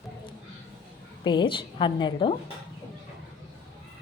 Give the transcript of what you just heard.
Page 12.